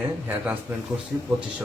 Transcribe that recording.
Hair transplant করছি 2500।